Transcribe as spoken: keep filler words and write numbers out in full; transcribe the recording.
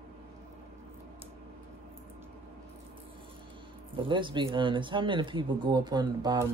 But let's be honest, how many people go up on the bottom